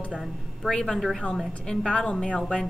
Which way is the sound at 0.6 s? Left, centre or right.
Centre.